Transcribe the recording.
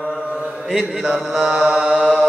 İllallah.